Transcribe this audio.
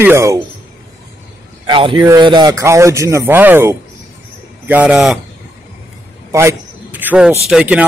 Out here at College in Navarro. Got a bike patrol staking out.